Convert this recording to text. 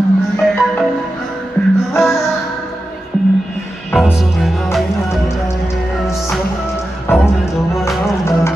마음속에 어린아이가 있어. 오늘도 어려운.